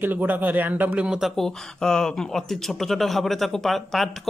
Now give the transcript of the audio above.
ଗୁଡ଼ାକ ର୍ୟାଣ୍ଡମଲି ମୁଁ ତାକୁ ଅତି ଛୋଟ ଛୋଟ ଭାବରେ ତାକୁ ପାର୍ଟ।